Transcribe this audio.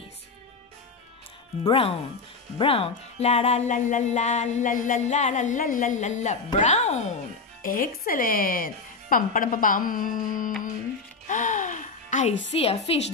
Brown, brown, la la la la la la la la la la la la la, brown. Excellent. Pam, pam, pam, pam. I see a fish.